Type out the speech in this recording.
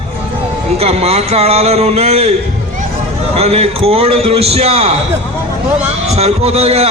ఇంకా మాట్లాడాలని ఉన్నది కానీ కోడ్ దృష్ట్యా సరిపోతుంది కదా.